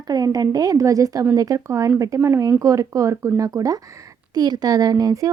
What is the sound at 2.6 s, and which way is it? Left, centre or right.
Speech, right.